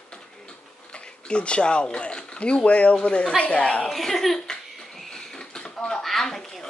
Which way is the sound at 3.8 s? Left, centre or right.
Centre.